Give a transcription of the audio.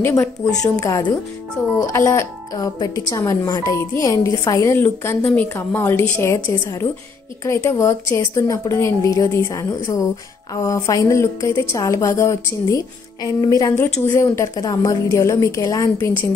But puja room కాదు. So అలా పెట్టించామన్నమాట ఇది. అండ్ ఇది ఫైనల్ లుక్ అంతా మీకు అమ్మ ఆల్రెడీ షేర్ చేశారు. ఇక్కడైతే వర్క్ చేస్తున్నప్పుడు నేను వీడియో తీశాను. So final look అయితే చాలా బాగా వచ్చింది. అండ్ మీరు అందరూ చూసే ఉంటారు కదా అమ్మ వీడియోలో, మీకు ఎలా అనిపించింది?